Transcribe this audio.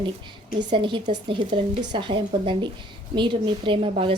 మీ సన్నిహిత స్నేహితుల నుండి సహాయం పొందండి. మీరు మీ ప్రేమ.